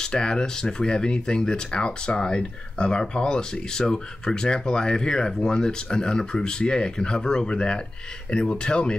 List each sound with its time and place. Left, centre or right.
0.0 s speech: centre